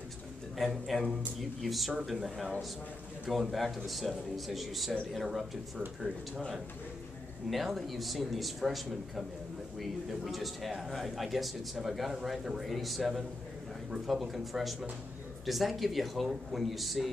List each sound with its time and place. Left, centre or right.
0.6 s a man's voice: centre
3.5 s a man's voice: centre
7.4 s a man's voice: centre